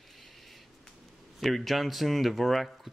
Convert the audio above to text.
Erik Johnson, Dvorak.